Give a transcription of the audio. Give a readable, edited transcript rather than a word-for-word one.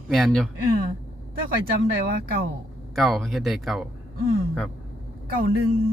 แม่นอยู่ เออแต่ข่อยจำได้ว่าเก้า เก้าเฮ็ดได้เก้า อืม ครับ 91